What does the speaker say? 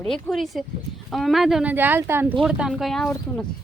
એક હુરી છે. અમે માધવને જે હાલતા ને ધોડતા ને કંઈ આવડતું નથી.